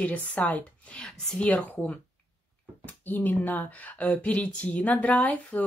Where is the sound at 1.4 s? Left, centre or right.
Left.